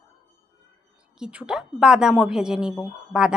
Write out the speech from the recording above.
কিছুটা বাদামও ভেজে নিব। বাদাম।